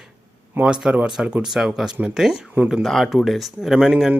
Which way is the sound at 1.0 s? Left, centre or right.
Centre.